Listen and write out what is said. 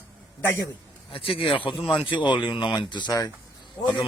ধাই যাগই। আচ্ছা, কি হদুন মানষে অলি ন মানতো চায়, হদুন।